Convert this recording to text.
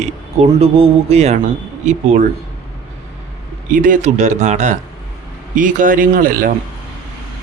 കൊണ്ടുപോവുകയാണ് ഇപ്പോൾ. ഇതേ തുടർന്നാണ് ഈ കാര്യങ്ങളെല്ലാം.